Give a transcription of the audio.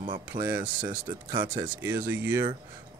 My plan, since the contest is a year,